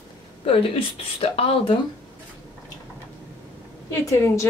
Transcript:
Böyle üst üste aldım. Yeterince.